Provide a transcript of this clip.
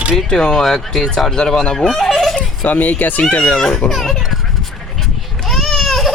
একটি চার্জার বানাবো। তো আমি এই ক্যাসিংটা ব্যবহার করব।